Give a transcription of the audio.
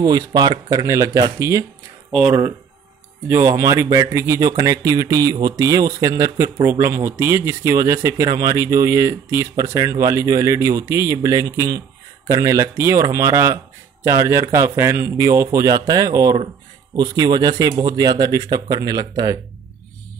वो स्पार्क करने लग जाती है और जो हमारी बैटरी की जो कनेक्टिविटी होती है उसके अंदर फिर प्रॉब्लम होती है, जिसकी वजह से फिर हमारी जो ये 30% वाली जो एलईडी होती है ये ब्लैंकिंग करने लगती है और हमारा चार्जर का फ़ैन भी ऑफ हो जाता है और उसकी वजह से बहुत ज़्यादा डिस्टर्ब करने लगता है।